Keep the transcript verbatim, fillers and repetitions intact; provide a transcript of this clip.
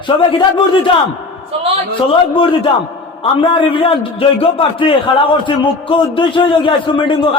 সবে কিতাব ভোট দিতাম, সলক ভোট দিতাম। আমরা রিভিশন যোগ্য প্রার্থী খাড়া করছি। মুখ্য উদ্দেশ্য যোগ্য আজকে মিটিং।